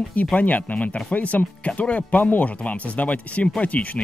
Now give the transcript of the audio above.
И понятным интерфейсом, которая поможет вам создавать симпатичные.